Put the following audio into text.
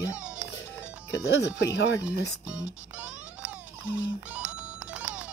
Because those are pretty hard in this game.